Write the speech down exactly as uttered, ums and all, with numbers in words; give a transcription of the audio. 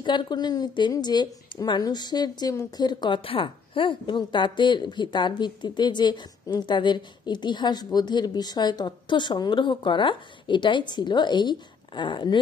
স্বীকার করে নিতেন যে মানুষের যে মুখের কথা, হ্যাঁ, এবং তাতে তার ভিত্তিতে যে তাদের ইতিহাস বোধের বিষয় তথ্য সংগ্রহ করা, এটাই ছিল এই।